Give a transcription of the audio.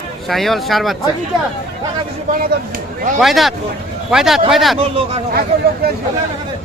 শাহিওয়াল সার বাচ্চা। কয় দাঁত? কয় দাঁত? কয় দাঁত?